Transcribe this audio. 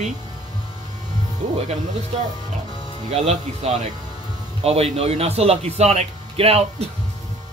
Ooh, I got another star. Oh, you got lucky, Sonic. Oh wait, no, you're not so lucky, Sonic. Get out.